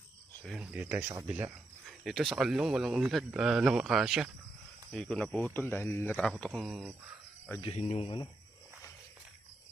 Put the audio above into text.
So yun, dito tayo sa kabila. Dito sa kalong walang unlad ng akasya. Hindi ko naputol dahil natakot akong adyuhin yung ano.